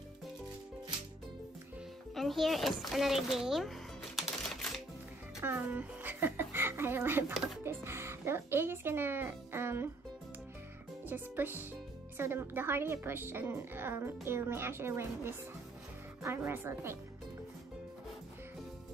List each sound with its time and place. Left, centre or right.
2.1 s a child's voice: centre
4.2 s music: centre
5.4 s a sound: right
7.6 s a woman's voice: right
11.1 s a woman's voice: right